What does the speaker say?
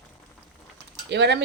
এবার আমি